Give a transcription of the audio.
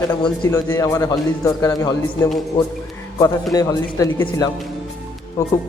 এটা বলছিল যে আমার হরলিক্স দরকার, আমি হরলিক্স নেবো। ওর কথা শুনে হরলিক্সটা লিখেছিলাম। ও খুব।